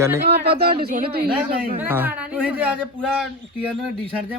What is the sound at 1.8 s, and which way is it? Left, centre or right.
Speech, centre.